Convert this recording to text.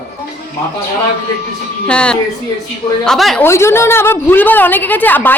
মাথা খারাপ ইলেকট্রিসিটি। হ্যাঁ। এসি এসি করে। আবার ওই জন্য না, আবার ভুলভাল অনেকের কাছে।